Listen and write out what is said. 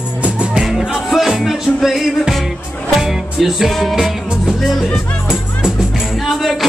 When I first met you, baby, you said your name was Lily. Now they're